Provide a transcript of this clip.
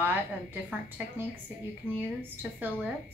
Lot of different techniques that you can use to fill lips.